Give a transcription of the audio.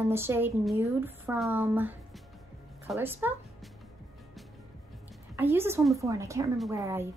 And the shade Nude from Colorspell. I used this one before and I can't remember where I